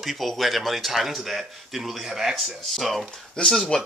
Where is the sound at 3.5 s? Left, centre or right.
Centre.